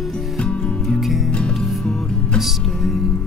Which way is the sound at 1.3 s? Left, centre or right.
Left.